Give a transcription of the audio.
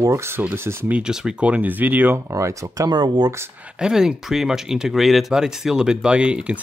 Works. So this is me just recording this video. All right, so camera works, everything pretty much integrated, but it's still a bit buggy. You can